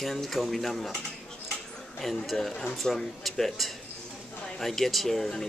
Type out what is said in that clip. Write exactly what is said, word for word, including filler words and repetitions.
Can call me Namna, and uh, I'm from Tibet. I get here.